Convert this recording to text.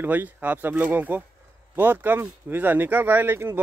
भाई आप सब लोगों को। बहुत कम वीज़ा निकल रहा है, लेकिन।